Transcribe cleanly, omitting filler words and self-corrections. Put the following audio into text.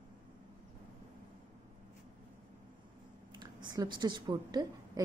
Slip stitch போட்டு.